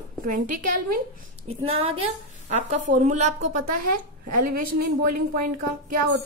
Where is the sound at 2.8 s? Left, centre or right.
Right.